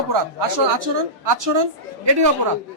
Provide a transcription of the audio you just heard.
অপরাধ। আচরণ আচরণ এটাই অপরাধ।